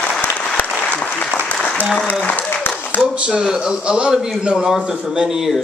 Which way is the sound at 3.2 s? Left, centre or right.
Right.